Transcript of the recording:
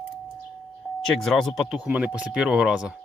Чек зразу потух у мене після першого разу.